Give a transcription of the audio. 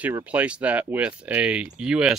To replace that with a U.S.